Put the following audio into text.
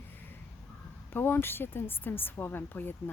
Połącz się z tym słowem pojednanie.